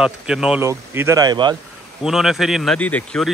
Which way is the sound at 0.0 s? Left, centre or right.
Centre.